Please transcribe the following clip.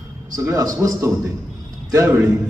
सगळे अस्वस्थ होते. त्यावेळी.